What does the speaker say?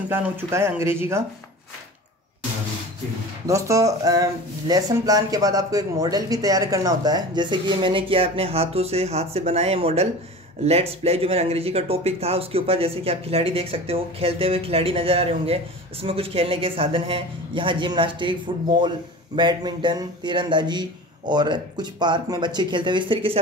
Plan हो चुका है अंग्रेजी का। दोस्तों लेसन प्लान के बाद आपको एक मॉडल भी तैयार करना होता है, जैसे कि ये मैंने किया है अपने हाथ से बनाए model let's play, जो मेरा अंग्रेजी का टॉपिक था उसके ऊपर। जैसे कि आप खिलाड़ी देख सकते हो, खेलते हुए खिलाड़ी नज़र आ रहे होंगे। इसमें कुछ खेलने के साधन हैं, यहाँ gymnastic, football, badminton, तीरंदाजी और कुछ पार्क में बच्चे खेलते हुए, इस तरीके से।